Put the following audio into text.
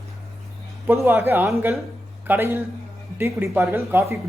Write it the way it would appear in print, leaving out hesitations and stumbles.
பொதுவாக ஆண்கள் கடையில் டீ குடிப்பார்கள், காஃபி.